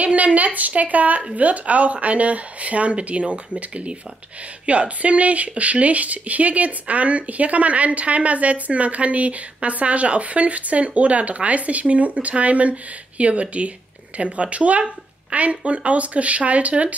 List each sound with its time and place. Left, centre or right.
0.0 s speech: right